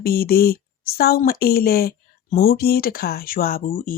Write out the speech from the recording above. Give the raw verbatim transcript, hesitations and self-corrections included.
ပြီးသေးဆောင်းမအေးလဲမိုးပြေးတခါရွာဘူး။